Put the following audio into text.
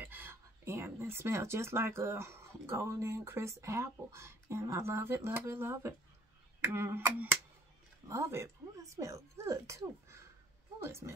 And it smells just like a golden crisp apple. And I love it, love it, love it. Love it. Ooh, it smells good too. Ooh, it smells.